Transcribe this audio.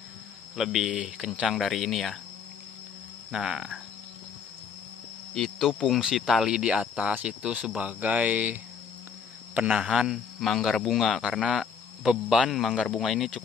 Lebih kencang dari ini ya. Nah, itu fungsi tali di atas itu sebagai penahan manggar bunga, karena beban manggar bunga ini cukup.